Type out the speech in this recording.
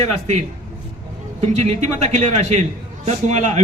असतील, तुमची नीतिमत्ता क्लिअर असेल तर तुम्हाला.